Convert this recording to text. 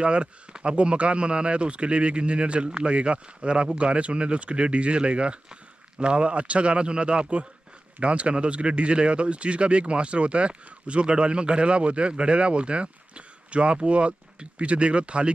अगर आपको मकान बनाना है तो उसके लिए भी एक इंजीनियर लगेगा, अगर आपको गाने सुनने हैं तो उसके लिए डीजे चलेगा, मतलब अच्छा गाना सुनना तो आपको डांस करना तो उसके लिए डीजे लगेगा। तो इस चीज़ का भी एक मास्टर होता है, उसको गढ़वाली में घड़ेला बोलते हैं, घड़ेला बोलते हैं। जो आप वो पीछे देख रहे हो थाली।